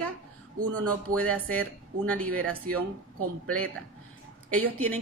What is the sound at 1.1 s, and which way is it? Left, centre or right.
Speech, centre.